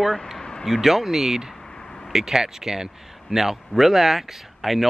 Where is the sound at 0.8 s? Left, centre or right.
Centre.